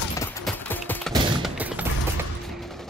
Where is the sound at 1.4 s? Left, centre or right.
Centre.